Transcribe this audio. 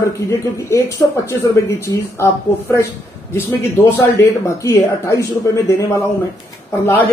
कीजिए, क्योंकि 125 रुपए की चीज आपको फ्रेश, जिसमें कि 2 साल डेट बाकी है, 28 रुपए में देने वाला हूं मैं। और लार्ज।